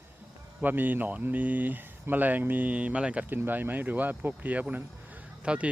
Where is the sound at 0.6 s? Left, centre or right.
Right.